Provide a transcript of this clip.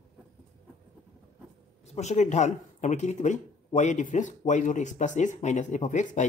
স্পর্শকের ঢাল আমরা কি লিখতে পারি? ওয়াই এর difference y is x plus h minus f of x by।